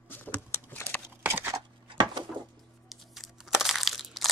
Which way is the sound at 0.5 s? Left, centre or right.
Left.